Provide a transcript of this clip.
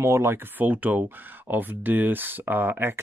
More like a photo of this.